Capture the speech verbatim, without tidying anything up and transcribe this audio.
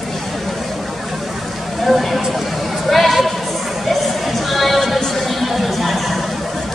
Okay, graduates, this is the time of the turning of the tassel.